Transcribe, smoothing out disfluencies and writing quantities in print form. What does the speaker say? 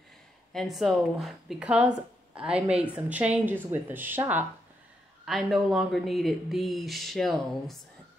And so because I made some changes with the shop, I no longer needed these shelves.